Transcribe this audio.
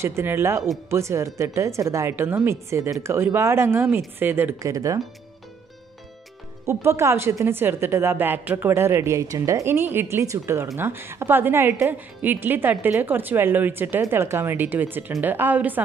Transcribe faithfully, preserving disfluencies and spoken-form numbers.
ആവശ്യത്തിനുള്ള ഉപ്പ് ചേർത്തിട്ട് ചെറുതായിട്ടൊന്ന് മിക്സ് ചെയ്തെടുക്കുക. ഒരുപാടങ്ങ് മിക്സ് ചെയ്തെടുക്കരുത്. ഉപ്പൊക്കെ ആവശ്യത്തിന് ചേർത്തിട്ട് ആ ബാറ്ററൊക്കെ ഇവിടെ റെഡി ആയിട്ടുണ്ട്. ഇനി ഇഡ്ഡലി ചുട്ട് തുടങ്ങാം. അപ്പോൾ അതിനായിട്ട് ഇഡ്ഡലി തട്ടിൽ കുറച്ച് വെള്ളം ഒഴിച്ചിട്ട് തിളക്കാൻ വേണ്ടിയിട്ട് വെച്ചിട്ടുണ്ട്. ആ ഒരു